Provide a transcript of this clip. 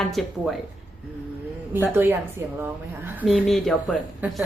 เจ็บป่วย มีตัวอย่างเสียงร้องไหมคะ มีเดี๋ยวเปิด